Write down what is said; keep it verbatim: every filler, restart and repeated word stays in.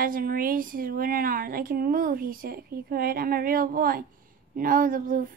And raised his wooden arms. "I can move," he said. He cried. "I'm a real boy." "No," the blue